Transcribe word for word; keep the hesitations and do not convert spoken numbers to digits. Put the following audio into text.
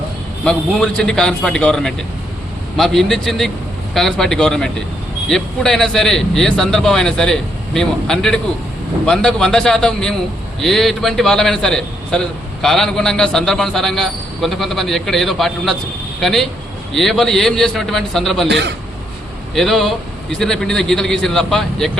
మాకు భూములు ఇచ్చింది కాంగ్రెస్ పార్టీ గవర్నమెంటే, మాకు ఇల్లు ఇచ్చింది కాంగ్రెస్ పార్టీ గవర్నమెంటే. ఎప్పుడైనా సరే, ఏ సందర్భం అయినా సరే, మేము హండ్రెడ్కు వందకు వంద శాతం మేము ఎటువంటి వాళ్ళమైనా సరే సరే కాలానుగుణంగా, సందర్భానుసారంగా కొంత కొంతమంది ఎక్కడ ఏదో పార్టీలు ఉండొచ్చు, కానీ ఏ వాళ్ళు ఏం చేసినటువంటి సందర్భం లేదు. ఏదో ఇసిరిన పిండిన గీతలు గీసిన తప్ప ఎక్కడ.